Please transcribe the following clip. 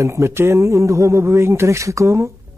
Bent meteen in de homobeweging terechtgekomen?